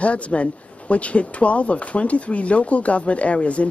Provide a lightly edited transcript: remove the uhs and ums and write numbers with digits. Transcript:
Herdsmen, which hit 12 of 23 local government areas in